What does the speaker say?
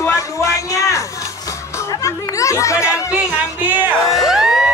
Dua-duanya. Hijau dan pink ambil.